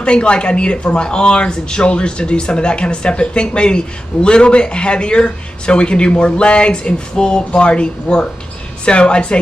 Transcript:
Think like I need it for my arms and shoulders to do some of that kind of stuff, but think maybe a little bit heavier so we can do more legs and full body work. So I'd say